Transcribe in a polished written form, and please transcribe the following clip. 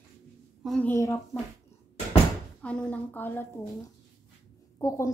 Ang hirap mag ano ng kalat oh.